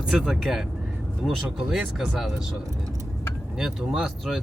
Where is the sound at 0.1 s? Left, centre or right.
Centre.